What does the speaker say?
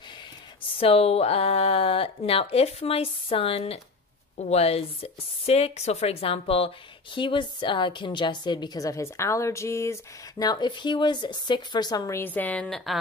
So now if my son was sick, so for example, he was congested because of his allergies. Now, if he was sick for some reason,